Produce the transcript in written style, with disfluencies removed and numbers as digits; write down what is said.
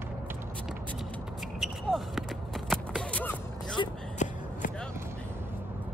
Yep. Yep.